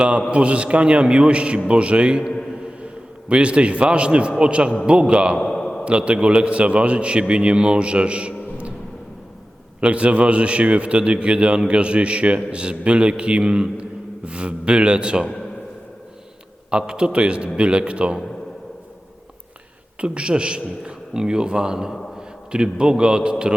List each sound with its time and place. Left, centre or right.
0.3 s a man's voice: right
5.4 s a sound: centre
5.8 s a man's voice: right
9.8 s a man's voice: right
16.7 s a man's voice: centre
20.0 s a man's voice: centre